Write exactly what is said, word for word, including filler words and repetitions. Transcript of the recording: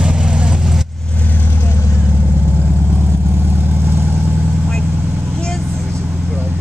But, uh, my his.